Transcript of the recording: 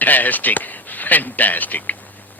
Fantastic, fantastic.